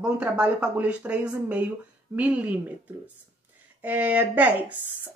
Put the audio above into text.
Bom, trabalho com agulha de 3,5 milímetros. 10.